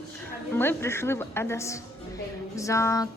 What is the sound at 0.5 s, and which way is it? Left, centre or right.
A woman's voice, centre.